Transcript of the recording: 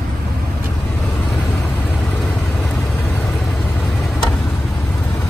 (no speech)